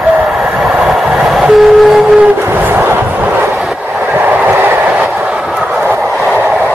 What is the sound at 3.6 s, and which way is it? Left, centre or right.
Train, centre.